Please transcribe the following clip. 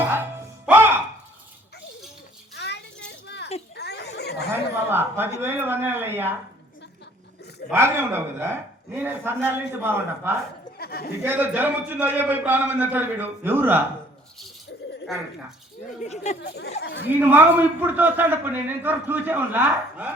పో. మహాన్ బాబా, 10,000 వందనాలయ్యా. బాగానే ఉండవు కదరా. నేనే సందాల నుంచి బాగుండప్ప. నీకేదో జ్వరం వచ్చిందో అయ్యే పోయి ప్రాణం అని అంటాడు వీడు. ఎవరా? ఈయన మామ ఇప్పుడు చూస్తాడప్ప, నేను ఇంతవరకు చూసే ఉన్నా. ఆ?